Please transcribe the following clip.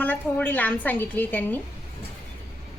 मला थोडी लांब सांगितली त्यांनी.